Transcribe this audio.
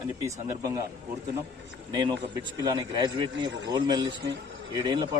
అని చెప్పి ఈ సందర్భంగా కోరుతున్నాం. నేను ఒక బిట్స్ పిలాని గ్రాడ్యుయేట్ని, ఒక గోల్డ్ మెడలిస్ట్ని. 7 ఏళ్ల పాటు.